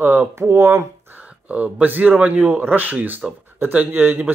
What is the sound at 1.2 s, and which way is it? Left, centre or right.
Speech, right.